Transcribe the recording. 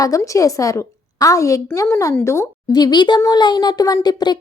చేశారు. ఆ యజ్ఞమునందు వివిధములైనటువంటి